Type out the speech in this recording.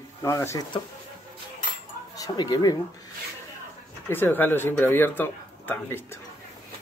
No hagas esto. Ya me quemé, ¿no? Este dejarlo siempre abierto. Está listo.